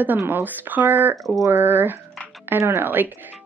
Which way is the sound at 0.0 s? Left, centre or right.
Right.